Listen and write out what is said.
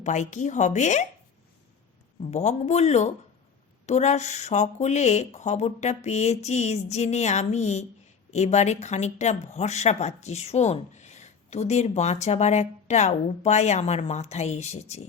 উপায় কি হবে? বক বলল, তোরা সকলে খবরটা পেয়েছিস জেনে আমি এবারে খানিকটা ভরসা পাচ্ছি। শোন, তোদের বাঁচাবার একটা উপায় আমার মাথায় এসেছে।